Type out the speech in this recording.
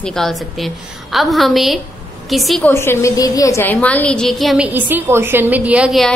निकाल सकते हैं। अब हमें किसी क्वेश्चन में दे दिया जाए, मान लीजिए कि हमें इसी क्वेश्चन में दिया गया।